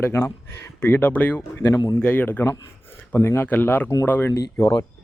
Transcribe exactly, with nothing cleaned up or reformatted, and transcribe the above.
എടുക്കണം. P W ഇതിന് മുൻകൈ എടുക്കണം. അപ്പം നിങ്ങൾക്കെല്ലാവർക്കും കൂടെ വേണ്ടി.